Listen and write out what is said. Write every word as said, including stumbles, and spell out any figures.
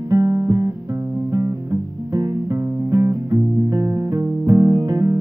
(no speech)